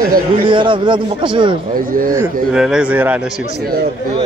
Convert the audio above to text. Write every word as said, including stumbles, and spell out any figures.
قول لي راه بنادم مقشوش. لا لا زير على شي مسكين.